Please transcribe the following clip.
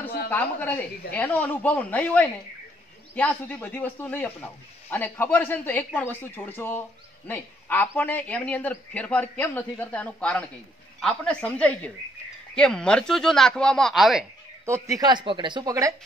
શું કામ કરે છે એનો અનુભવ નહીં હોય ને ત્યાં સુધી બધી વસ્તુ નહીં અપનાવો. અને ખબર છે ને તો એક પણ વસ્તુ છોડશો નહીં. આપણને એમની અંદર ફેરફાર કેમ નથી કરતા એનું કારણ કહી દઉં. આપણને સમજાઈ ગયું કે મરચું જો નાખવામાં આવે તો તીખાશ પકડે. શું પકડે?